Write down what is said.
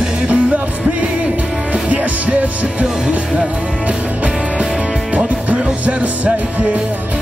Baby loves me, yes, yes, she does now. All the girls at her side, yeah.